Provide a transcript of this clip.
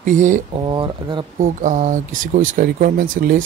है। और अगर आपको किसी को इसका रिक्वायरमेंट ले।